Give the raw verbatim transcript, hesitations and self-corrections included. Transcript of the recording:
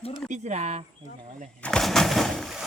Bizra.